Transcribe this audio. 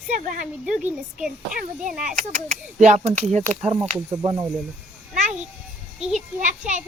सगळं आम्ही दोघीनच केलं, थांबू देणार सगळं. ते आपण ते ह्याचं थर्माकोलचं बनवलेलं. नाही, ती ह्या शाळेत.